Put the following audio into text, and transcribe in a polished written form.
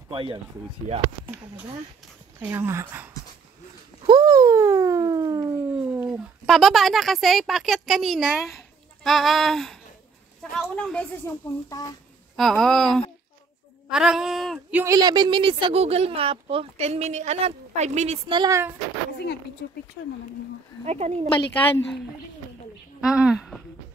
貴人扶持啊！ Kaya nga. Woo! Pababa na kasi, paakyat kanina. Ah, ah. Saka unang beses yung punta. Oo. Parang yung 11 minutes sa Google Map, oh, 10 minutes, ano, 5 minutes na lang. Kasi nga, picture-picture naman. Ay, kanina. Balikan. Ah.